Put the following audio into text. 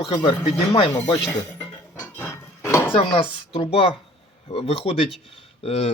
Трохи вверх піднімаємо, бачите? Ця в нас труба виходить.